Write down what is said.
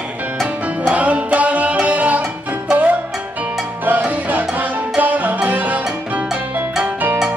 Guantanamera, Guajira, Guantanamera.